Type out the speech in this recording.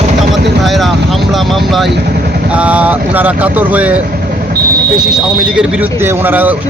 আমাদের ভাইয়েরা হামলা মামলায় ওনারা কাতর হয়ে ফ্যাসিস্ট আওয়ামী লীগের বিরুদ্ধে ওনারা।